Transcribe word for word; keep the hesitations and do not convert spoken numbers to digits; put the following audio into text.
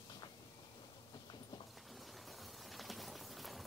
(no speech)